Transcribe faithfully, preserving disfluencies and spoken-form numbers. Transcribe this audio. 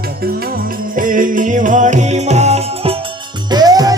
એની વાણીમાં. એ.